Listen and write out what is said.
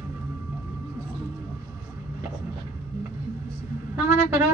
まもなく。